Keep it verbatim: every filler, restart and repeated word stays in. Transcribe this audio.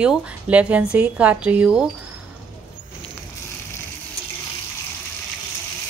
हूँ, left hand से ही काट रही हूँ।